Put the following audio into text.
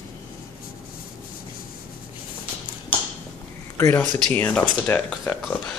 Great off the tee and off the deck with that club.